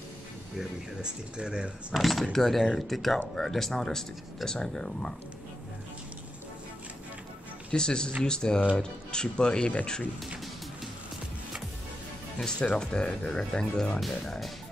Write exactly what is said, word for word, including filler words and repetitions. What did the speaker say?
Yeah, we had a sticker there. Uh, sticker there, you take out. Uh, just now the stick. That's why I got a mark. This is use the triple A battery instead of the, the rectangle one that I.